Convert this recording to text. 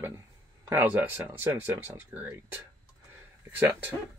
How's that sound? 77 sounds great. Accept.